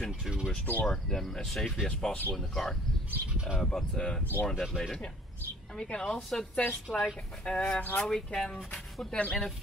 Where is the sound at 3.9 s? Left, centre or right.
Centre.